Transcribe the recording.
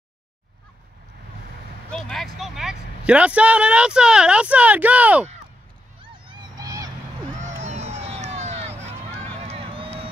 Go, Max, go, Max. Get outside, outside, outside, go!